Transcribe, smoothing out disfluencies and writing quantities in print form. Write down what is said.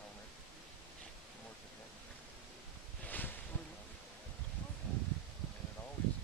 And it always.